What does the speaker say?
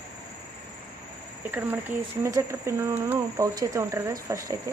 ఇక్కడ మనకి SIM ejector pin pouch అయితే ఉంటారు గైస్ ఫస్ట్ అయితే.